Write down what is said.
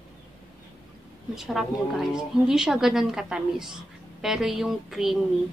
Ang sarap niya, guys. Hindi siya ganun katamis. Pero yung creamy.